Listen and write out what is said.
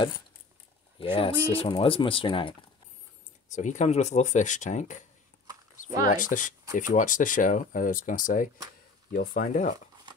Yes, this one was Mr. Knight. So he comes with a little fish tank. If you watch the show, I was going to say, you'll find out.